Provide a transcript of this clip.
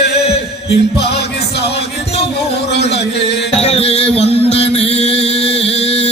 ಇಂಪಾಗಿ ಸಾಗಿತು ಊರೊಳಗೆ. ವಂದನೆ.